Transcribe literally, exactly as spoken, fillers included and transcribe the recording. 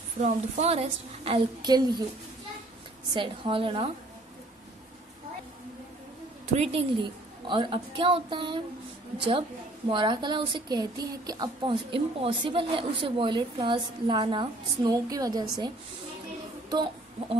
From the forest, I'll kill you, said Helena threateningly. और अब क्या होता है, जब मोराकला उसे कहती है कि अब इम्पॉसिबल है उसे वॉयलेट फ्लावर्स लाना स्नो की वजह से, तो।